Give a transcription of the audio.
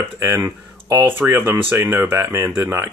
And all three of them say no, Batman did not.